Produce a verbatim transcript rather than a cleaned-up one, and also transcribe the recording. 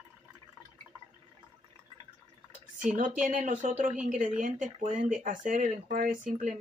Si no tienen los otros ingredientes, pueden hacer el enjuague simplemente.